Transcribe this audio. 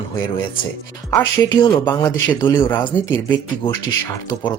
হয়ে রয়েছে। আর সেটি হলো বাংলাদেশের দলীয় রাজনীতির ব্যক্তি গোষ্ঠীর স্বার্থপরতা।